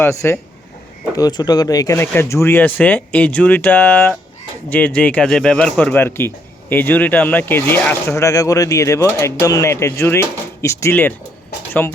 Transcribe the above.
আছে। তো ছোটোখাটো এখানে একটা ঝুড়ি আছে, এই ঝুড়িটা যে যে কাজে ব্যবহার করবে আর কি, এই ঝুড়িটা আমরা কেজি 800 টাকা করে দিয়ে দেবো। একদম নেটের ঝুড়ি, স্টিলের।